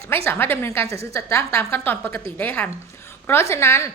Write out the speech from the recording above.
ไม่สามารถดำเนินการจัดซื้อจัดจ้างตามขั้นตอนปกติได้ทัน เพราะฉะนั้น